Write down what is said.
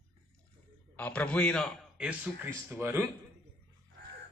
ఆ ప్రభు అయిన యేసుక్రీస్తు వారు.